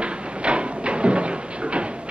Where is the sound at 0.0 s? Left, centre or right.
Right.